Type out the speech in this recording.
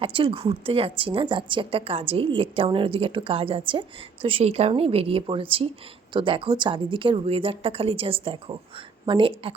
Actually ঘুরতে যাচ্ছি না, যাচ্ছি একটা কাজেই। লেক টাউনের ওদিকে একটু কাজ আছে, তো সেই কারণেই বেরিয়ে পড়েছি। তো দেখো চারিদিকের ওয়েদারটা খালি জাস্ট দেখো, মানে।